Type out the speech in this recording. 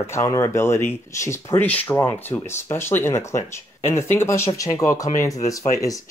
Her counterability, she's pretty strong too, especially in the clinch. And the thing about Shevchenko coming into this fight is